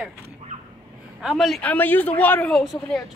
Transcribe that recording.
I'm going to use the water hose over there.